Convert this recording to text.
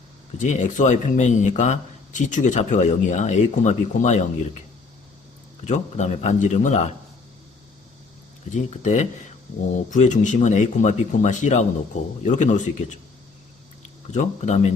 그지? XY 평면이니까 Z축의 좌표가 0이야. A, B, 0 이렇게. 그죠? 그 다음에 반지름은 R. 그지? 그때 구의 중심은 A, B, C라고 놓고 이렇게 놓을 수 있겠죠. 그죠? 그 다음에.